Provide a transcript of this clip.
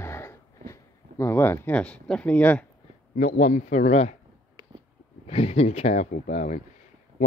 My word, yes, definitely not one for being careful, Berwin.